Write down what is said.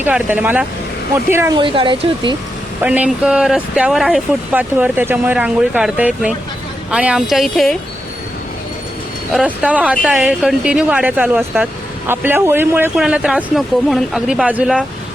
काढताना मला मोठी रांगोळी काढायची होती, पण नेमकं रस्त्यावर आहे, फुटपाथवर, त्याच्यामुळे रांगोळी काढता येत नाही. आणि आमच्या इथे रस्ता वाहत आहे, कंटिन्यू गाड्या चालू असतात. आपल्या होळीमुळे कुणाला त्रास नको म्हणून अगदी बाजूला.